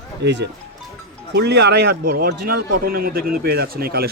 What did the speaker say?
এই যে ফুললি 2.5 হাত বড় অরিজিনাল কটনের মধ্যে কিন্তু পেয়ে যাচ্ছেন এই কালেকশন।